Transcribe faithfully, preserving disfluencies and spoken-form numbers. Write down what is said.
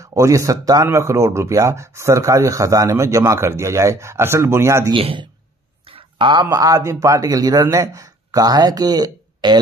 और ये सत्तानवे करोड़ रुपया सरकारी खजाने में जमा कर दिया जाए। असल बुनियाद ये है। आम आदमी पार्टी के लीडर ने कहा है कि।